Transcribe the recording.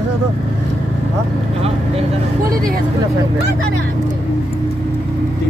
कसले देखेछ?